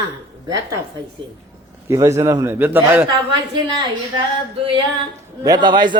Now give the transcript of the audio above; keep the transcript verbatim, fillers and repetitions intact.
ব্যথা পাইছে। কি পাইছেন আপনি? ব্যথা পাই ব্যথা পাইছি না, এটা দুইয়া। ব্যথা পাইছেন।